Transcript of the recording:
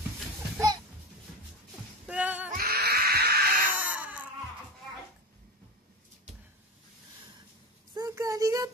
うわ。そうか、ありがとう。